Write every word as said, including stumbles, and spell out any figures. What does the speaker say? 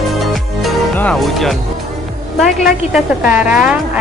Nah, hujan. Baiklah, kita sekarang.